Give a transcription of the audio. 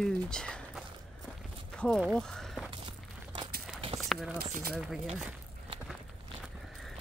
Huge pole. Let's see what else is over here.